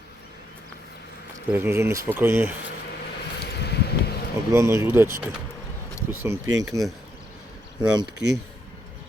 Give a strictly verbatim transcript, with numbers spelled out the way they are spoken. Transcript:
Teraz możemy spokojnie oglądać łódeczkę. Tu są piękne lampki.